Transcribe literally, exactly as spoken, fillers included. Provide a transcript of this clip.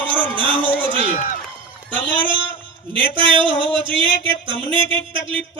તમારો ના હોવો જોઈએ. તમારો નેતા એવો હોવો જોઈએ કે તમને કંઈક તકલીફ.